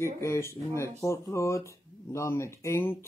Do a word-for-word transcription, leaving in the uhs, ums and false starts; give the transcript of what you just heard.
Eerst met potlood, dan met inkt.